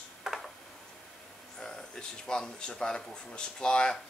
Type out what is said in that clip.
This is one that's available from a supplier.